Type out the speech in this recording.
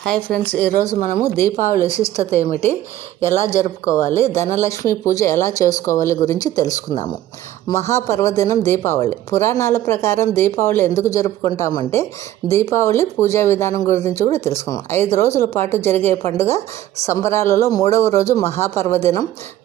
Hi friends, ఈరోజు మనము దీపావళి విశిష్టత ఏమిటి, ఎలా జరుపుకోవాలి, ధనలక్ష్మి పూజ ఎలా చేసుకోవాలి గురించి తెలుసుకుందాము. మహాపర్వదినం దీపావళి. పురాణాల ప్రకారం దీపావళి ఎందుకు జరుపుకుంటామంటే దీపావళి పూజా విధానం గురించి కూడా తెలుసుకుందాం. 5 రోజుల పాటు జరిగే పండుగ సంబరాలలో మూడవ రోజు మహాపర్వదినం.